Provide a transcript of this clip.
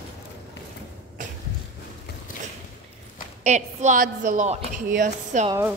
It floods a lot here, so.